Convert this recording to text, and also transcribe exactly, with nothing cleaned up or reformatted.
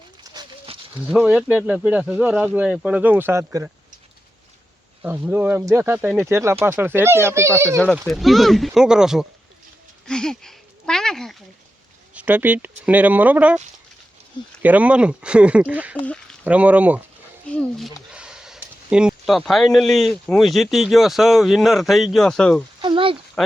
જો એટલે એટલે પીડા છે. જો રાજુ અહીં પણ જો હું સાથ કરે, આમ જો એમ દેખાતા નથી, એટલા પાછળ છે, એટલી આપણી પાસે ઝડપ છે. શું કરો છો? પાના ખા. Stop it. નહીં રમવાનું બેટા કે રમવાનું? રમો રમો. ઇન તો ફાઇનલી હું જીતી ગયો સૌ, વિનર થઈ ગયો સૌ.